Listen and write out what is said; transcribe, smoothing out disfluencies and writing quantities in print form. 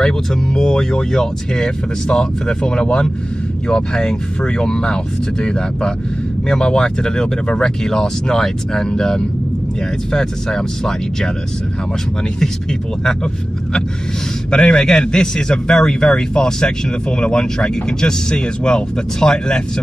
Able to moor your yacht here for the start for the Formula One, you are paying through your mouth to do that. But me and my wife did a little bit of a recce last night, and yeah, it's fair to say I'm slightly jealous of how much money these people have. But anyway, again, this is a very, very fast section of the Formula One track. You can just see as well the tight lefts and